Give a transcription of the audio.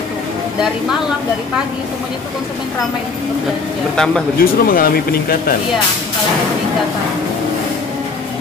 Dari malam, dari pagi, semuanya itu konsumen ramai untuk berbelanja. Bertambah, justru mengalami peningkatan. Iya, mengalami peningkatan.